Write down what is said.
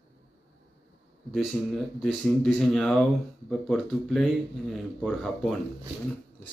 Diseñado por 2Play por Japón. Bueno, es